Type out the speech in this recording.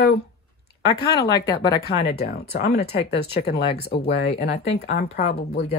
I kind of like that, but I kind of don't. So I'm going to take those chicken legs away, and I think I'm probably going